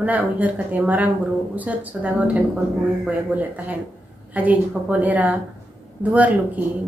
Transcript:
ᱚᱱᱟ ᱩᱭᱦᱟᱹᱨ ᱠᱟᱛᱮ ᱢᱟᱨᱟᱝ ᱵᱩᱨᱩ ᱩᱥᱟᱹᱫ ᱥᱚᱫᱟᱜᱚᱨ ᱴᱷᱮᱱ ᱠᱷᱚᱱ ᱦᱩᱲᱩ ᱠᱚᱭ ᱟᱹᱜᱩ ᱞᱮᱫ ᱛᱟᱦᱮᱸᱫ᱾ ᱟᱡᱤᱡ ᱦᱚᱯᱚᱱ ᱮᱨᱟ ᱫᱩᱣᱟᱹᱨ ᱞᱩᱠᱷᱤ᱾